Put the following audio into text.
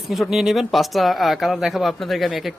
Screenshot নিয়ে নেবেন। পাঁচটা কালার দেখাবো আপনাদেরকে আমি এক এক।